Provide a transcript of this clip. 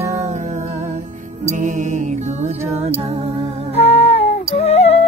আর নেই দুজনা।